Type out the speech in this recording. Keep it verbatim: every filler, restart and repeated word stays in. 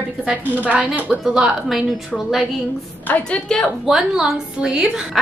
Because I can combine it with a lot of my neutral leggings. I did get one long sleeve.